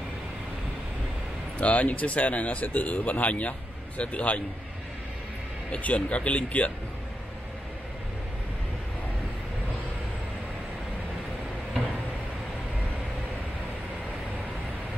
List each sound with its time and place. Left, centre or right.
1.6 s speech: left
5.7 s speech: left